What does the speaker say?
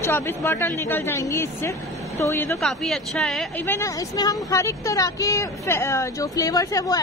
24 bottle निकल जाएंगी इससे, तो ये तो काफ़ी अच्छा है। इवन इसमें हम हर एक तरह के जो फ्लेवर्स है वो।